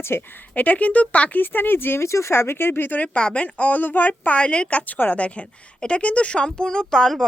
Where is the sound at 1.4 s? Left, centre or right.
Left.